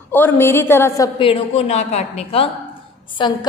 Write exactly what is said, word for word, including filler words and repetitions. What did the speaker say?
और मेरी तरह सब पेड़ों को ना काटने का संकल्प।